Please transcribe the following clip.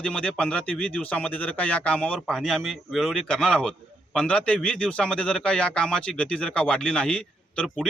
मध्ये 15 ते 20 दिवसामध्ये जर का या कामावर पाहणी आम्ही वेळोवेळी करणार आहोत. 15 ते 20 दिवसामध्ये जर का या कामाची गती जर का वाढली नाही तर पुढील.